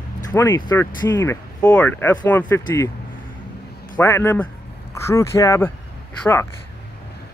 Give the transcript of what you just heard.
2013 Ford F-150 Platinum Crew Cab Truck.